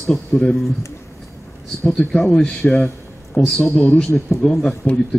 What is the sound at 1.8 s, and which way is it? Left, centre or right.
Speech, centre.